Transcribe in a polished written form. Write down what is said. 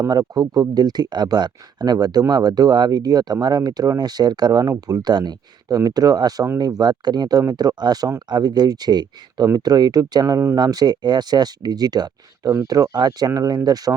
તમારો ખૂબ ખૂબ દિલથી આભાર અને વધુમાં વધુ આ વિડીયો તમારા મિત્રોને શેર કરવાનું ભૂલતા નહીં. તો મિત્રો, આ સોંગની વાત કરીએ તો મિત્રો, આ સોંગ આવી ગયું છે. તો મિત્રો, યુટ્યુબ ચેનલનું નામ છે SS digital. તો મિત્રો, આ ચેનલની અંદર સોંગ.